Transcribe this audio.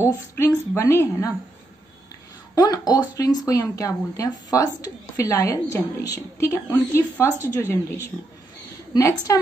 Offsprings बने हैं ना, उन ऑफस्प्रिंग्स को ही हम क्या बोलते हैं, first filial generation, ठीक है, उनकी फर्स्ट जो जनरेशन है। नेक्स्ट है।